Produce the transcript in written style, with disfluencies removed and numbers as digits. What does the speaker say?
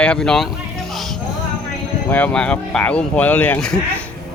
ครับพี่น้อง มาครับมาครับป่าอุ้มพอแล้วเรียง